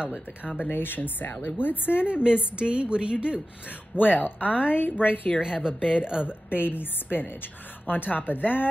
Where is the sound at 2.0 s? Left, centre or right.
Right.